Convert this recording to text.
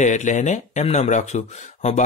એટલે એને એમનામ રાખશું. હવે.